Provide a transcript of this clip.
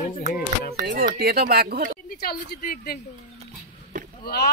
ସେଇ ଗୋଟିଏ ତ ବାଘ। କେମିତି ଚାଲୁଛି ଦେଖ ଦେଖ।